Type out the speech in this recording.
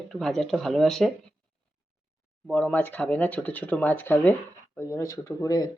একটু ভাজাটা ভালোবাসে, বড় মাছ খাবে না, ছোটো ছোটো মাছ খাবে, ওই জন্য ছোটো করে।